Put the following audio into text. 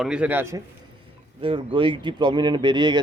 কন্ডিশনে আছে। গ্রোয়িংটি প্রমিনেন্ট বেরিয়ে গেছে।